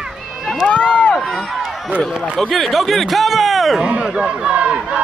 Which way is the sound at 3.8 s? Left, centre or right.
Right.